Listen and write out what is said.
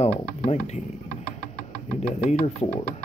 12, 19. Need that 8 or 4.